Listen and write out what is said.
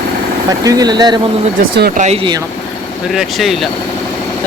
പറ്റുമെങ്കിൽ എല്ലാവരും ഒന്നൊന്ന് ജസ്റ്റ് ഒന്ന് ട്രൈ ചെയ്യണം, ഒരു രക്ഷയില്ല.